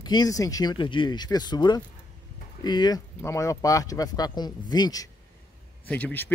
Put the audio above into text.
15 centímetros de espessura e na maior parte vai ficar com 20 centímetros de espessura.